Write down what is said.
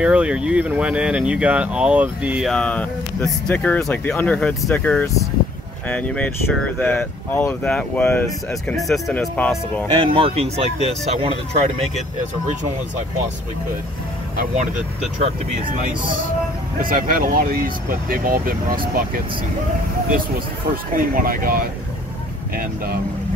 Earlier, you even went in and you got all of the stickers, like the underhood stickers, and you made sure that all of that was as consistent as possible. And markings like this. I wanted to try to make it as original as I possibly could. I wanted the truck to be as nice, because I've had a lot of these, but they've all been rust buckets, and this was the first clean one I got. And